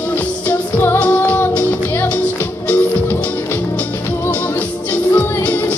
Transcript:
Пусть он вспомнит девушку простую, пусть услышит.